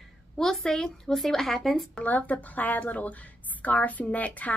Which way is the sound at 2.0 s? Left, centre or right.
Left.